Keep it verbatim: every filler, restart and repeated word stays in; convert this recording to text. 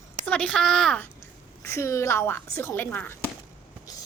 สวัสดีค่ะ คือเราอะซื้อของเล่นมา